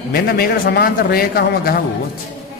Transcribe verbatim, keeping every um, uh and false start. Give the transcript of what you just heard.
මෙන්න මේකට සමාන්තර රේඛාවම ගහුවොත්.